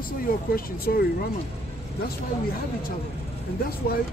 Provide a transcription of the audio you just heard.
Answer your question, sorry, Rama. That's why we have each other. And that's why.